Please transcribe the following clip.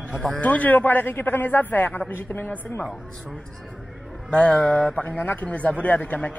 J'attends toujours pour aller récupérer mes affaires alors que j'étais menacé de mort. Ils sont où tes affaires? Par une nana qui me les a volées avec un mec.